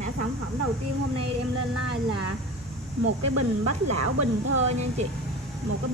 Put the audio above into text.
Sản phẩm đầu tiên hôm nay em lên live là một cái bình bách lão bình thơ nha chị. Một cái.